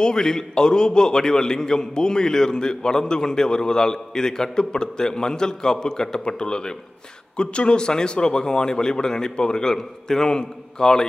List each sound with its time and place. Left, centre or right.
0.0 s a man's voice: centre